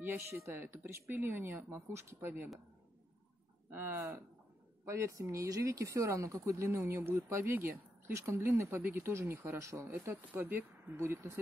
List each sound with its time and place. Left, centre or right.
0.0 s speech: right
3.7 s speech: right
10.3 s speech: right